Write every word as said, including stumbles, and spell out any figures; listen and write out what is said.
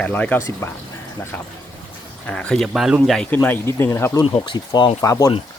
แปดร้อยเก้าสิบ บาทนะครับ อ่าขยับมารุ่นใหญ่ขึ้นมาอีกนิดนึงนะครับ รุ่น หกสิบ ฟองฝาบน